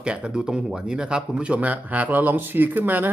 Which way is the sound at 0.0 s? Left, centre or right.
Centre.